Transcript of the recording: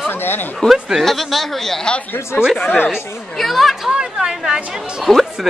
Friend Annie. Who is this? You haven't met her yet, have you? Who is this? You're a lot taller than I imagined. Who is this?